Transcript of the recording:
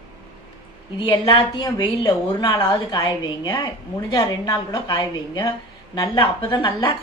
இது எல்லாத்தையும் வெயிலில் ஒரு நாளாவது காய வைங்க, முடிஞ்சால் 2 நாள் கூட காய வைங்க. நல்லா அப்போ தான் நல்லா.